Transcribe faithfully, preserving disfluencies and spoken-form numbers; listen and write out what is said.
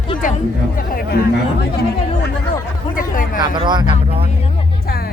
เพิ่งจะเคยมา ดื่มน้ำ ไม่ได้รูปนะลูกเพิ่งจะเคยมา อากาศมันร้อนอากาศมันร้อน ใช่